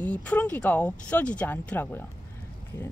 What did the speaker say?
이 푸른기가 없어지지 않더라고요.